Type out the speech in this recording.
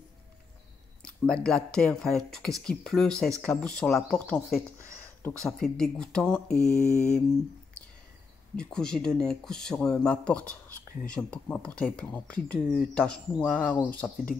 Bah, de la terre, enfin tout ce qui pleut, ça esclabousse sur la porte en fait. Donc ça fait dégoûtant et du coup j'ai donné un coup sur ma porte parce que j'aime pas que ma porte elle est remplie de taches noires, ça fait dégoûtant.